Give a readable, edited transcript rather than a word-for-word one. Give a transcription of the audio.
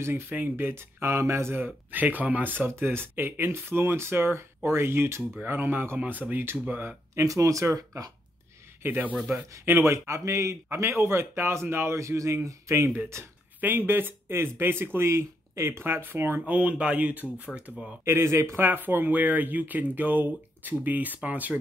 Using FameBit as a, hate calling myself this, a influencer or a YouTuber. I don't mind calling myself a YouTuber, influencer. Oh, hate that word. But anyway, I've made over $1,000 using FameBit. FameBit is basically a platform owned by YouTube, first of all. It is a platform where you can go to be sponsored.